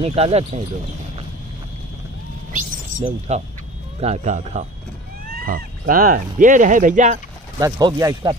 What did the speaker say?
निकालत हैं लोग। ले उठाओ, का खाओ खाओ, कहाँ दे रहे भैया, बस हो गया इसका।